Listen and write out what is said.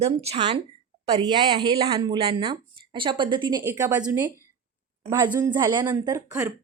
एकदम छान पर्याय आहे लहान मुलांना. अशा पद्धतीने एका बाजूने भाजून झाल्यानंतर.